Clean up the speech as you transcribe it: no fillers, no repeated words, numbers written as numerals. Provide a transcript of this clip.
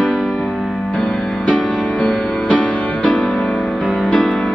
(no speech)